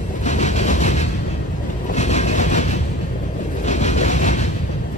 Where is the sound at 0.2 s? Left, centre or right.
Left.